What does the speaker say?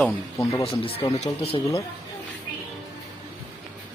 15% ডিসকাউন্টে চলতেছে এগুলো।